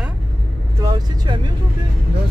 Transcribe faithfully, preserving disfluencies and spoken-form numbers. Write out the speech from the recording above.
Toi aussi, tu as mis aujourd'hui? Non.